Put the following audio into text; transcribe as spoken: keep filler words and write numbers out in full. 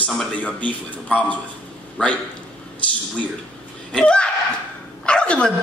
Somebody that you have beef with or problems with, right? This is weird. And what? I don't give a